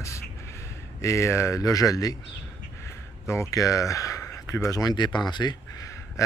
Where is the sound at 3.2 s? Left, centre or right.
Left.